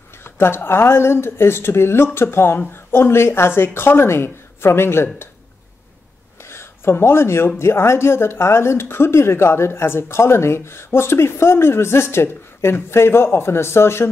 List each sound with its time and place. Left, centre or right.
0.2 s a woman's voice: left
6.5 s a woman's voice: left